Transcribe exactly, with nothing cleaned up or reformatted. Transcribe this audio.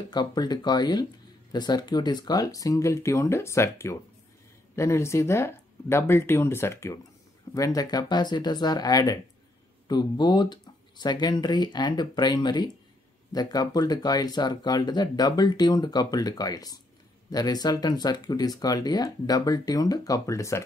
Coupled coil, the circuit is called single tuned circuit. Then we will see the double tuned circuit. When the capacitors are added to both secondary and primary, the coupled coils are called the double tuned coupled coils. The resultant circuit is called a double tuned coupled circuit.